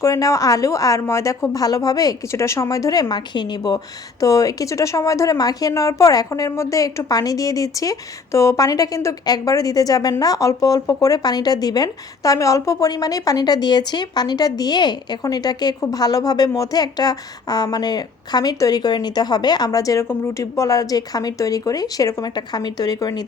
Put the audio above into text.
করে নেওয়া আলু আর ময়দা খুব ভালোভাবে কিছুটা সময় ধরে মাখিয়ে নিব। তো কিছুটা সময় ধরে মাখিয়ে নেওয়ার পর এখন এর মধ্যে একটু পানি দিয়ে দিচ্ছি। তো পানিটা কিন্তু একবারে দিতে যাবেন না, অল্প অল্প করে পানিটা দিবেন। তো আমি অল্প পরিমাণেই পানিটা দিয়েছি। পানিটা দিয়ে এখন এটাকে খুব ভালোভাবে মথে একটা মানে খামির তৈরি করে নিতে হবে। আমরা যেরকম রুটি বলার যে খামির তৈরি করি সেরকম একটা খামির তৈরি করে নিতে।